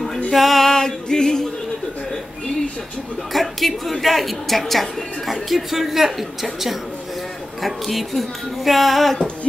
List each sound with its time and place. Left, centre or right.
0.3 s music: centre
0.7 s music: left
3.3 s a woman's voice: centre